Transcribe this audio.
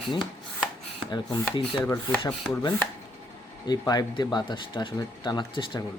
আপনি এরকম 3-4 বার push up করবেন, এই পাইপ দিয়ে বাতাসটা আসলে টানার চেষ্টা করবেন।